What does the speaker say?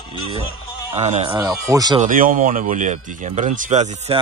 Ana, ana qo'shiqni yomoni bo'lyapti ekan. Birinchi pozitsiya.